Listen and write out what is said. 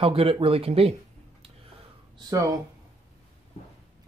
How good it really can be. So.